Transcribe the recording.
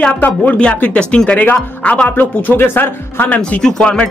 आपका बोर्ड भी आपकी टेस्टिंग करेगा। अब आप लोग पूछोगे सर हम एमसीक्यू फॉर्मेट।